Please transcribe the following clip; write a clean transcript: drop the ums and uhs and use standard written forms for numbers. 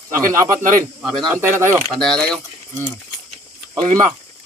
Sa akin, apat na rin. Mabi na. Pantay na tayo. Pantay na tayo. Pang lima.